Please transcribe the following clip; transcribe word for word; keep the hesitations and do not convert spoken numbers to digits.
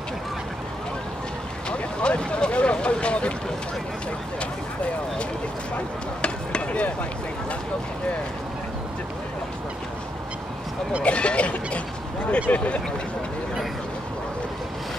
Yeah. Yeah. I'm alright.